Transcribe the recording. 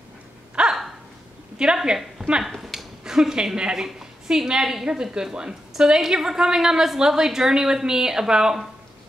Up! Get up here. Come on. Okay, Maddie. See, Maddie, you're the good one. So thank you for coming on this lovely journey with me about